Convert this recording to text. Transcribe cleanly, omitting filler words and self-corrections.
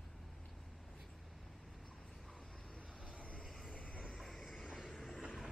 (no speech)